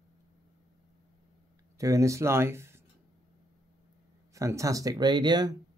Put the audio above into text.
Doing this live. Fantastic radio.